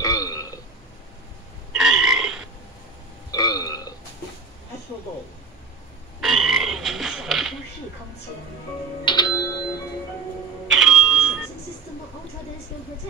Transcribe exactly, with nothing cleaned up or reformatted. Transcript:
Astro Go。理想舒适空间。全新 Systema Ultra Dense Protect。